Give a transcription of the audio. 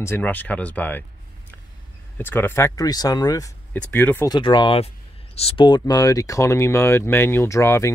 In Rushcutters Bay. It's got a factory sunroof. It's beautiful to drive. Sport mode, economy mode, manual driving.